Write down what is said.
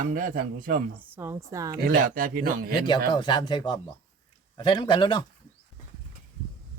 เด้อท่านผู้ชม 23 นี่แล้วแต่พี่น้องเห็น เกี่ยว ครับ 93ใส่พร้อมบ่เอาใส่น้ำกันแล้วเนาะ